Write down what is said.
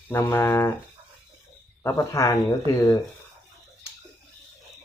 นำมา รับประทานก็คือ